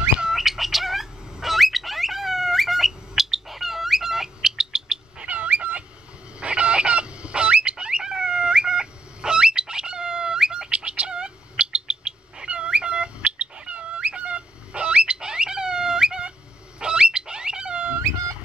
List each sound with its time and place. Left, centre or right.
0.2 s bird: centre
5.3 s dog: right
6.4 s dog: centre
10.7 s bird: right
16.8 s a sound: centre